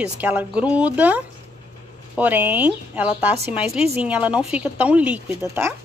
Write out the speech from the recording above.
Diz que ela gruda, porém, ela tá assim mais lisinha, ela não fica tão líquida, tá?